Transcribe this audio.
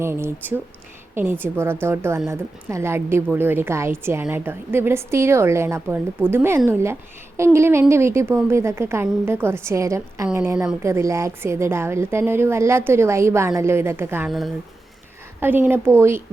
എണീച്ച് പുറത്തോട്ട് വന്നതും നല്ല അടിപൊളി ഒരു കാഴ്ചയാണ് കേട്ടോ. ഇതിവിടെ സ്ഥിരമുള്ളതാണ്, അപ്പോൾ കൊണ്ട് പുതുമയൊന്നുമില്ല. എങ്കിലും എന്റെ വീട്ടിൽ പോകുമ്പോൾ ഇതൊക്കെ കണ്ട് കുറച്ച് നേരം അങ്ങനെ നമുക്ക് റിലാക്സ് ചെയ്ത് രാവിലെ തന്നെ ഒരു വല്ലാത്തൊരു വൈബാണല്ലോ ഇതൊക്കെ കാണുന്നത്. അവരിങ്ങനെ പോയി.